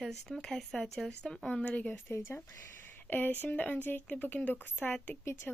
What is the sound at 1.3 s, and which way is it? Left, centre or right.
Speech, centre.